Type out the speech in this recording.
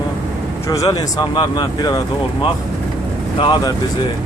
Gözəl insanlarla bir arada olmaq daha da bizi.